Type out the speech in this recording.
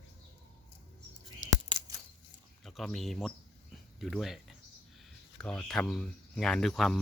แล้วก็มีมด อยู่ด้วย ก็ทำงานด้วยความ